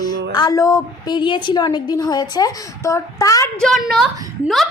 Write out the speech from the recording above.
আলো পেরিয়েছিল, অনেক দিন হয়েছে, তো তার জন্য।